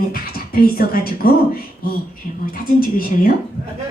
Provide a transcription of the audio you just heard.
다 잡혀 있어가지고, 예, 그리고 사진 찍으셔요.